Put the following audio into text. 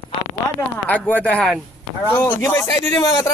Aguadahan. Aguadahan. So, gibay sa didi, mga katropa.